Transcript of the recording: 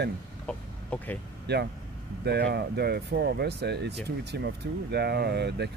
Oh, okay. Yeah, they are the four of us. It's two team of two. They